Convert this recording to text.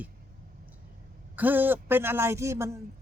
คือเป็นอะไรที่มัน